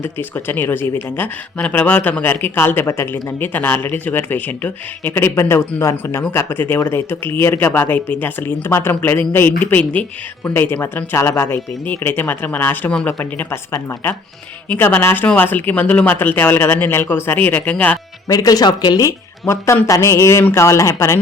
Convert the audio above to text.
ముందుకు తీసుకొచ్చాను ఈరోజు. ఈ విధంగా మన ప్రభావతమ్మ గారికి కాలు దెబ్బ తగిలిందండి. తను already sugar patient. ఎక్కడ ఇబ్బంది అవుతుందో అనుకున్నాము. కాకపోతే దేవుడి దయతో క్లియర్గా బాగా అయిపోయింది. అసలు ఇంత మాత్రం లేదు, ఇంకా ఎండిపోయింది పుండు అయితే మాత్రం చాలా బాగా అయిపోయింది. ఇక్కడైతే మాత్రం మన ఆశ్రమంలో పండిన పసుపు అనమాట. ఇంకా మన ఆశ్రమ వాసులకి మందులు మాత్రలు తేవాలి కదా, నేను నెలకు ఒకసారి ఈ రకంగా మెడికల్ షాప్కి వెళ్ళి మొత్తం తనే ఏమేమి కావాలో పని.